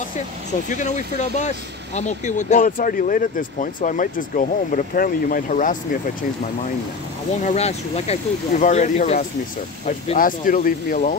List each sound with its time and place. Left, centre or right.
0.7 s speech: left
7.4 s speech: left